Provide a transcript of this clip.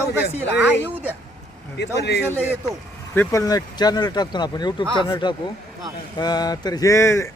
चौकशीला हा येऊ द्या, चौकशीला येतो. पेपर चॅनल टाकतो ना आपण, यूट्यूब चॅनल टाकू. तर हे.